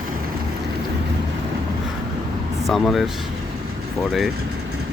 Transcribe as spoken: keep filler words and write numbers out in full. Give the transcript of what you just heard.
সামারের পরে।